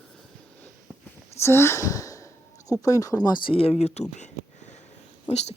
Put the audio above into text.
Це купа інформації є в Ютубі. Ось.